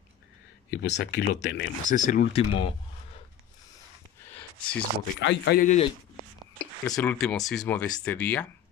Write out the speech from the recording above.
Y pues aquí lo tenemos. Es el último sismo de... ¡Ay, ay, ay, ay, ay! Es el último sismo de este día.